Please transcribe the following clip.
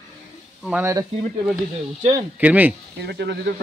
মানে এটা কৃমি ট্যাবলেট দিতে হবে, বুঝছেন? কৃমি? কৃমি ট্যাবলেট দিতে।